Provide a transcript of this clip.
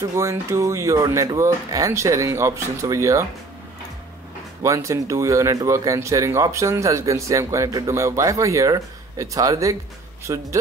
To go into your network and sharing options over here. Once into your network and sharing options, as you can see, I'm connected to my Wi-Fi here. It's Hardik. So